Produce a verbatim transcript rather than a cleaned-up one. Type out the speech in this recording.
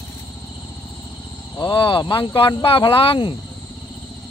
โอ้มังกรบ้าพลัง